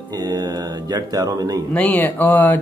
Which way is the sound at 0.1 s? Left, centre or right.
Right.